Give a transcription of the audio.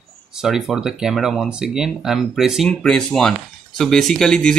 Sorry for the camera once again. I'm pressing press 1. So basically this